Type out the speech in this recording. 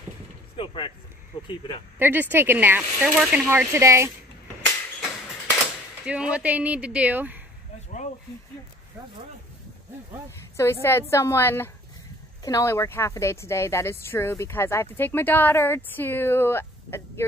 Still practicing. We'll keep it up. They're just taking naps. They're working hard today. Doing what they need to do. That's right. That's right. That's right. So he said someone can only work half a day today. That is true because I have to take my daughter to your